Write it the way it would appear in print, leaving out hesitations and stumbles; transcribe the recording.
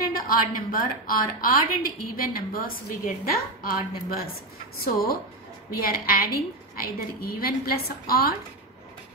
And odd number or odd and even numbers, we get the odd numbers. So we are adding either even plus odd.